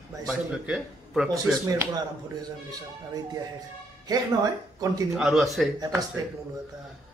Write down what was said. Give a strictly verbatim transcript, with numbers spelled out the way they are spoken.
বাইছলৈকে। পঁচিছ মে'ৰ পৰা আৰম্ভ দুহেজাৰ বিছত আৰু এতিয়া শেষ। শেষ নহয়, কণ্টিনিউ। আৰু আছে। এটা ষ্টেপ ল'লো এটা।